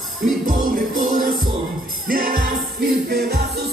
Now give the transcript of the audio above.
Mi pobre corazón, me harás mil pedazos.